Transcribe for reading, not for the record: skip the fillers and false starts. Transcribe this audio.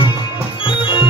(no speech)